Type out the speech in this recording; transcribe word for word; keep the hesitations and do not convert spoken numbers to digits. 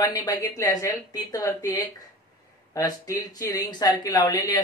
सर्वांनी बघितले असेल, टीथ वरती एक स्टीलची रिंग सारखी लावलेली.